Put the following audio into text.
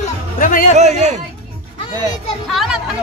Prema, ya.